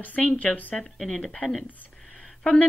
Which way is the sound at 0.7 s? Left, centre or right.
Centre.